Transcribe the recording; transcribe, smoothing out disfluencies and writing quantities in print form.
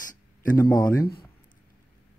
In the morning.